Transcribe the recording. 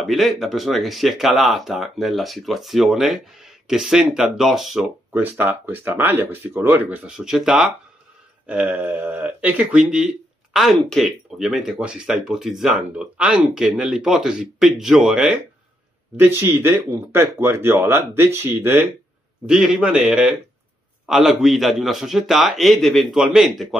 Da persona che si è calata nella situazione, che sente addosso questa maglia, questi colori, questa società, e che quindi anche, ovviamente qua si sta ipotizzando, anche nell'ipotesi peggiore, decide, un Pep Guardiola decide di rimanere alla guida di una società ed eventualmente,